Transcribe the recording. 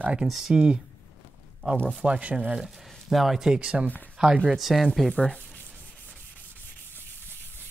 I can see a reflection in it. Now I take some high grit sandpaper.